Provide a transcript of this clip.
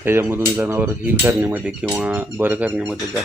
त्याच्यामधून जनावर हील करण्यामध्ये किंवा बरं करण्यामध्ये जास्त.